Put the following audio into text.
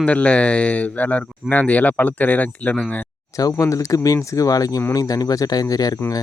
வேலை இருக்கும். என்ன அந்த இலை பழுத்த இலையெல்லாம் கிள்ளணுங்க. சவுப்பந்தலுக்கு பீன்ஸுக்கு வாழைக்கு மூணையும் தண்ணி பாய்ச்ச டைம் சரியாக இருக்குங்க.